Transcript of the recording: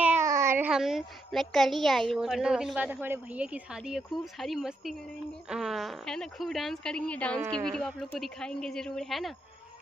और मैं कल ही आई हूँ। और 2 दिन बाद हमारे भैया की शादी है, खूब सारी मस्ती करेंगे। हाँ। है ना, खूब डांस करेंगे, डांस की वीडियो आप लोग को दिखाएंगे जरूर, है ना।